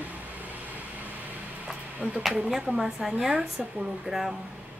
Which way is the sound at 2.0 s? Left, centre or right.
Right.